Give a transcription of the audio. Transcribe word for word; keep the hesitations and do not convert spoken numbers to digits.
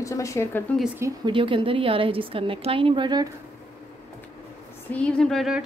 मैं शेयर कर दूँगी इसकी, वीडियो के अंदर ही आ रहा है जिसका neckline embroidered, sleeves embroidered.